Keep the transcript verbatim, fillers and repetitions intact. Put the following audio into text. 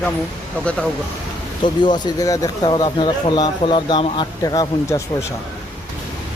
দেখামু, লগে থাকুক। তো ভিউয়ার্স, এই জায়গায় দেখতে পারেন আপনারা খোলা, খোলার দাম আট টাকা পঞ্চাশ পয়সা।